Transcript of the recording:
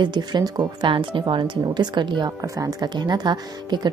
इस डिफरेंस को फैंस ने फ़ौरन से नोटिस कर लिया और फैंस का कहना था कि।